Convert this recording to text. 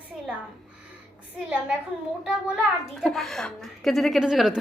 ছিলাম, এখন মোটা বলে আর দিতে পারতাম না। কেজিতে কেটেছে কেন?